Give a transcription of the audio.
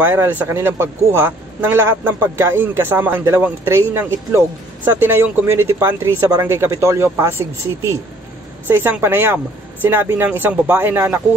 Viral sa kanilang pagkuha ng lahat ng pagkain kasama ang dalawang tray ng itlog sa tinayong community pantry sa Barangay Kapitolyo, Pasig City. Sa isang panayam, sinabi ng isang babae na nakuha